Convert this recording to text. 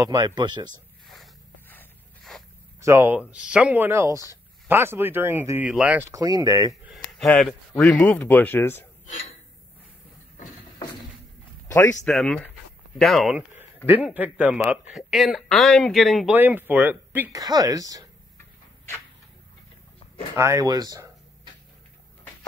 Of my bushes. So someone else, possibly during the last clean day, had removed bushes, placed them down, didn't pick them up, and I'm getting blamed for it because I was